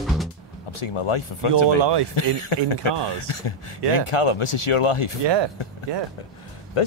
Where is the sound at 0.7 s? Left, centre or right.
Left.